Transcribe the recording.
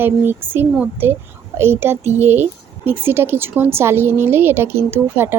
মিক্সির মধ্যে এইটা দিয়েই মিক্সিটা কিছুক্ষণ চালিয়ে নিলেই এটা কিন্তু ফ্যাটানো।